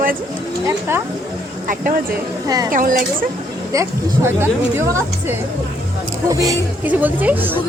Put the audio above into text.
বাজে? একটা। একটা বাজে। হ্যাঁ। কেমন লাগছে? দেখ কি শয়তান ভিডিও বানাচ্ছে। খুবই। কিছু বলতে চাইস?